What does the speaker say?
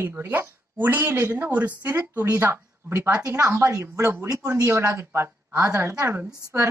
ஒளியிலிருந்து ஒரு சிறு துளிதான். அப்படி பாத்தீங்கன்னா அம்பாள் எவ்வளவு ஒளி பொருந்தியவளாக இருப்பாள். அதனாலதான் நம்ம வந்து.